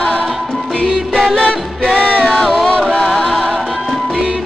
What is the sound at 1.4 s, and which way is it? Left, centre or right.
Music, left.